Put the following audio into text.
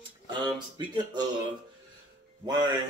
Speaking of wine.